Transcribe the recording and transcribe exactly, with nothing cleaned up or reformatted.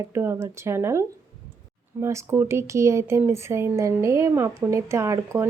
To our channel. మా scooty key అయితే miss అయిందండి. మా పునీత్ ఆడుకొని.